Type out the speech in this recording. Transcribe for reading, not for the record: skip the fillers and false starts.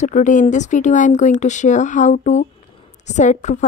So today in this video I am going to share how to set profile.